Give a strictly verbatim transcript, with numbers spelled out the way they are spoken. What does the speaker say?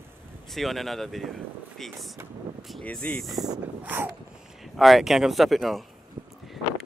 See you on another video. Peace. Is it? Alright, can't come stop it now.